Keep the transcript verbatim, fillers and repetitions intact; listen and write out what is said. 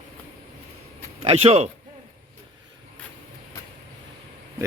আইসো।